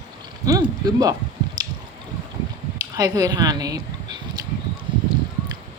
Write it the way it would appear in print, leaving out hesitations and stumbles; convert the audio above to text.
ลืมบอก ใครเคยทานนี้